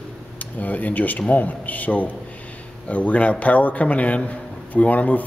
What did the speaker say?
in just a moment. So we're going to have power coming in. If we want to move